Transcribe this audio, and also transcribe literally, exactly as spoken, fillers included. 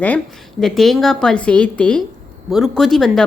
இந்த தேங்காய் பால் சேர்த்து ஒரு கொதி வந்தால்.